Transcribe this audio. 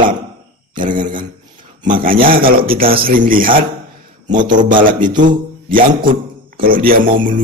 Ya, rekan-rekan. Makanya kalau kita sering lihat motor balap itu diangkut kalau dia mau menuju.